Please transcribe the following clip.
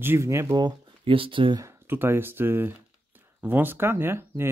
Dziwnie, bo jest tutaj jest wąska, nie?